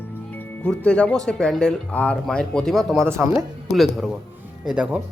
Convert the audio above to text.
ঘুরতে যাব, সে প্যান্ডেল আর মায়ের প্রতিমা তোমাদের সামনে তুলে ধরবো। এই দেখো।